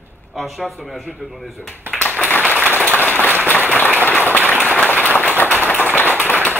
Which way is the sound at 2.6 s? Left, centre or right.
Left.